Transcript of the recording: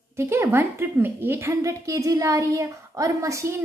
ठीक है, one trip में 800 kg ला रही है और मशीन।